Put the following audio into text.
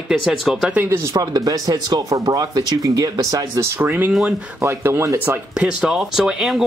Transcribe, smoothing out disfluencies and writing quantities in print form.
This head sculpt. I think this is probably the best head sculpt for Brock that you can get besides the screaming one, like the one that's like pissed off. So I am